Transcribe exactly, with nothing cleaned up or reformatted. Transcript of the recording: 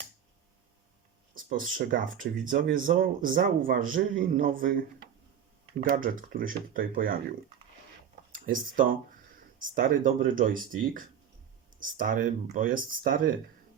Spostrzegawczy widzowie zauważyli nowy gadżet, który się tutaj pojawił. Jest to stary, dobry joystick. Stary, bo jest stary.